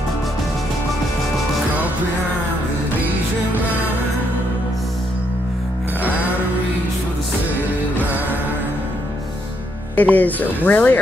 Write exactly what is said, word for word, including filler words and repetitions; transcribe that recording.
Caught behind the Asian lines, out of reach for the city lights. It is really